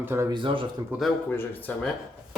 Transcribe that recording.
Telewizorze, w tym pudełku, jeżeli chcemy.